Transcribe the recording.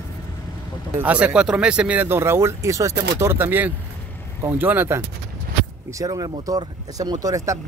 Hace 4 meses, miren, don Raúl hizo este motor también con Jonathan. Hicieron el motor. Ese motor está